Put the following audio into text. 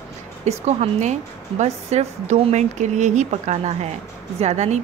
इसको हमने बस सिर्फ 2 मिनट के लिए ही पकाना है, ज़्यादा नहीं।